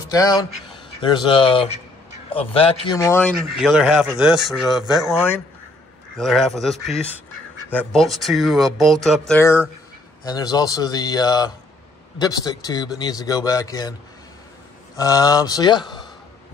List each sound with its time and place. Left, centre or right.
0.1 s speech: centre
15.0 s speech: centre